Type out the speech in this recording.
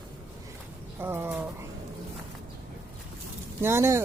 ഞാൻ